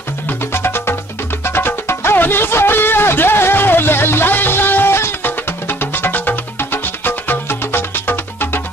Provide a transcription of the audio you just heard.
Ẹ ò ní forí àdé wọlé láéláé.